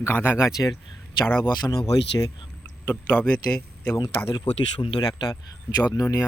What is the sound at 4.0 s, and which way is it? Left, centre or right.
Speech, left.